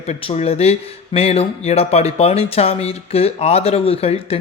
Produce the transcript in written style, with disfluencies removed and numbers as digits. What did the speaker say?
பெற்றுள்ளது. மேலும் எடப்பாடி பழனிசாமிக்கு ஆதரவுகள்.